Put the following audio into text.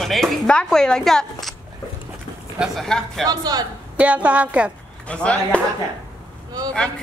180? Back way, like that. That's a half cab. Wrong side. Yeah, it's a half cab. What's that? Yeah, half cab. No, half.